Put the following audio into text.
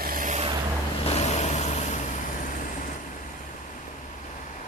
(no speech)